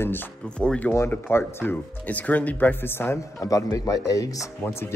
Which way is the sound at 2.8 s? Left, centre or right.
Left.